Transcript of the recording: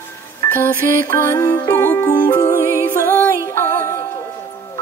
Cà phê quán cũ cùng vui với ai.